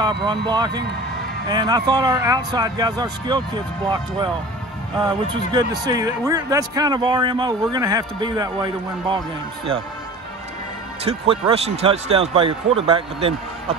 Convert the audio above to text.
Run blocking, and I thought our outside guys, our skill kids, blocked well, which was good to see. That's kind of our MO. We're going to have to be that way to win ball games. Yeah. Two quick rushing touchdowns by your quarterback, but then I